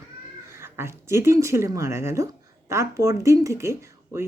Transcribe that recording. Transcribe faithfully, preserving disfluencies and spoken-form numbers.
আর যেদিন ছেলে মারা গেল তার পরদিন থেকে ওই।